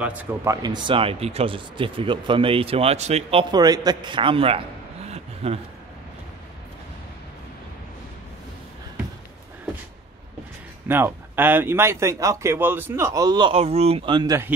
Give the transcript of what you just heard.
Let's go back inside because it's difficult for me to actually operate the camera. Now, you might think, okay, well, there's not a lot of room under here.